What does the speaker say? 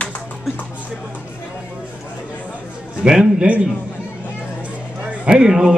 Vendetti. Hey, you know.